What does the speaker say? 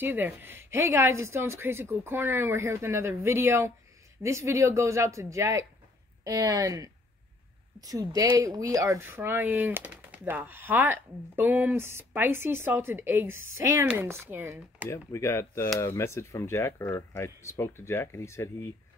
See there. Hey guys, it's Dylan's Crazy Cool Corner, and we're here with another video. This video goes out to Jack, and today we are trying the Hot Boom Spicy Salted Egg Salmon Skin. Yep, we got a message from Jack, or I spoke to Jack, and he said he